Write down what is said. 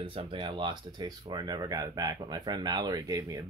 Something I lost a taste for and never got it back, but my friend Mallory gave me a